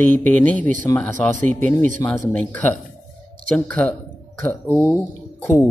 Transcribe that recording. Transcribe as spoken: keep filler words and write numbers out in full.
ពីរនេះវាស្មើអក្សរ C ពីរនេះវាស្មើសំឡេងខអញ្ចឹងខខអ៊ូខូ។